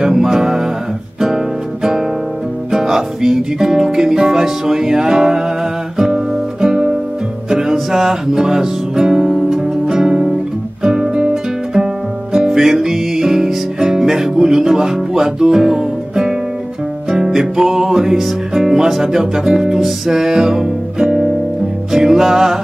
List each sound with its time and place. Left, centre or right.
0.0 s music: centre
5.9 s guitar: centre
7.4 s music: centre